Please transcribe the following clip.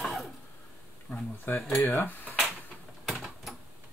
Run with that there.